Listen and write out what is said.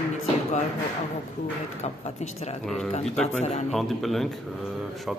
200 հոգու հետ կապված ինչ ծրագրեր կան։ Գիտեք, մենք հանդիպել ենք շատ։